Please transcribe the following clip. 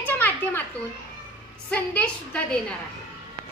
माध्यमातून संदेश सुद्धा देणार आहे.